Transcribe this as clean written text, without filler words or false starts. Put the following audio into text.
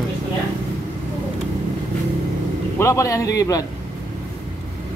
Wala pa ni ani diri, Brad.